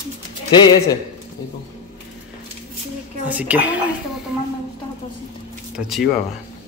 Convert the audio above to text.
Sí, ese. Así que. Este voy a tomar, me gusta esa cosita. Está chiva, va.